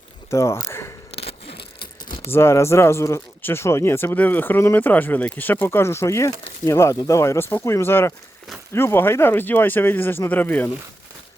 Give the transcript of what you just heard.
Так. Зараз зразу. Чи що? Ні, це буде хронометраж великий. Ще покажу, що є. Ні, ладно, давай, розпакуємо зараз. Люба, гайда, роздівайся, вилізеш на драбину.